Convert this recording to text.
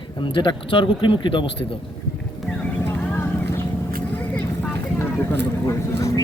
যেটা চরকুকরিমুকরিতে অবস্থিত।